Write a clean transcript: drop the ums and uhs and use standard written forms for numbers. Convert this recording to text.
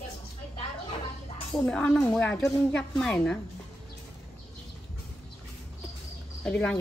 ពួកមិនអស់ហ្នឹងមួយអាជុតនឹងយ៉ាប់មែនណាហើយវាឡើង។